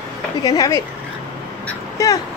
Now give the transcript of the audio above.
You can have it. Yeah.